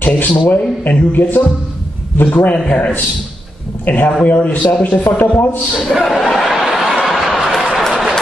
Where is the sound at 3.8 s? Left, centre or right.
Left.